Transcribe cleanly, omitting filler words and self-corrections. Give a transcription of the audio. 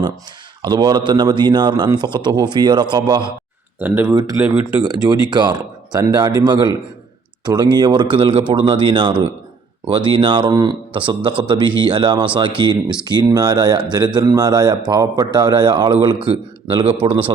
അതുപോലെ തന്നെ വദീനാർ അൻഫഖതഹു ഫീ റഖബ, തന്റെ വീട്ടിലെ വീട്ടു ജോലിക്കാർ, തന്റെ അടിമകൾ തുടങ്ങിയവർക്ക് നൽകപ്പെടുന്ന ദീനാറ്. വദീനാറുൻ തസദ്ദഖത ബിഹി അലാ മസാക്കീൻ, മിസ്കീന്മാരായ ദരിദ്രന്മാരായ പാവപ്പെട്ടവരായ ആളുകൾക്ക് നൽകപ്പെടുന്ന.